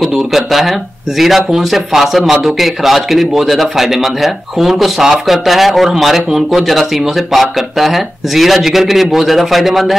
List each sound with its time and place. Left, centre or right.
0.0 s a man's voice: centre